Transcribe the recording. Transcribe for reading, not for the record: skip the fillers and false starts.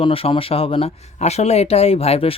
কোনো সমস্যা হবে না। আসলে এটা এই ভাইব্রেশন।